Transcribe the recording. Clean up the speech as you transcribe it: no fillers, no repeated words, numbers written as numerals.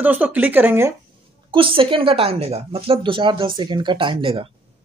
दोस्तों क्लिक करेंगे, कुछ सेकंड का टाइम लेगा, मतलब 2-4-10 सेकंड का टाइम लेगा।